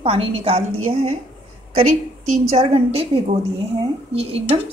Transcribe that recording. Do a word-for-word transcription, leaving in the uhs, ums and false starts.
पानी निकाल दिया है। करीब तीन चार घंटे भिगो दिए हैं। ये एकदम।